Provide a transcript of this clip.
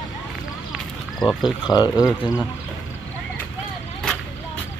Qua cái khởi ư thế nào.